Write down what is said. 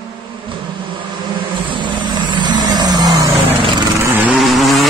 (no speech)